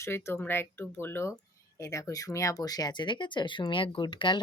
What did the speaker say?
অবশ্যই তোমরা একটু বলো। এই দেখো সুমিয়া বসে আছে, দেখেছো? Sumiya good girl.